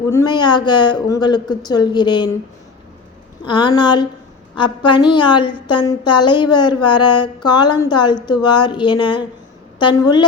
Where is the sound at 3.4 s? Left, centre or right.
Centre.